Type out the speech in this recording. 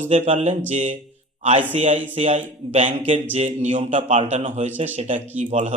বুঝতে পারলেন যে আইসিআইসিআই ব্যাংকের যে নিয়মটা পাল্টানো হয়েছে সেটা কি বলা।